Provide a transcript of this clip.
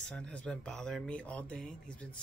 Son has been bothering me all day. He's been